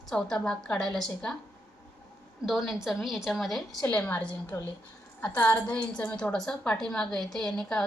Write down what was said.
चौथा भाग काढायला शिका. 2 इंच मी याच्यामध्ये शिलाई मार्जिन ठेवली. आता अर्धा इंच मी थोडंसं पाठीमागं येते, याने काय.